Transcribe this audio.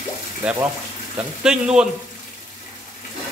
Đẹp không? Trắng tinh luôn.